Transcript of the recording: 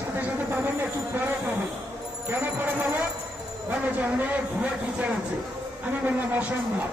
সাথে সাথে পাবেন না, একটু পরে পাবেন। কেন পরে পাবো? বলে যে অনেক ভুয়া টিচার আছে। আমি বললাম অসম্ভব।